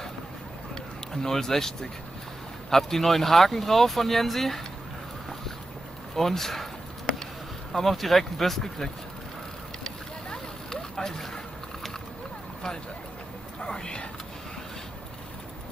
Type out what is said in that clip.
0,60. Hab die neuen Haken drauf von Jensi und haben auch direkt einen Biss gekriegt. Alter. Alter.